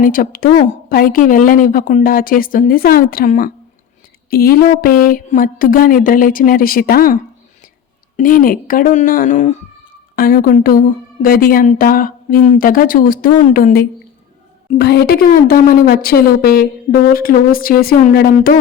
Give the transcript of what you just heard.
అని చెప్తూ పైకి వెళ్ళనివ్వకుండా చేస్తుంది సావిత్రమ్మ. ఈలోపే మత్తుగా నిద్రలేచిన రిషిత నేనెక్కడున్నాను అనుకుంటూ గది అంతా వింతగా చూస్తూ ఉంటుంది. బయటికి వద్దామని వచ్చేలోపే డోర్ క్లోజ్ చేసి ఉండడంతో.